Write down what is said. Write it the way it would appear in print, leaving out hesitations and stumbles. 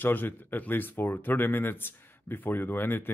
Charge it at least for 30 minutes before you do anything.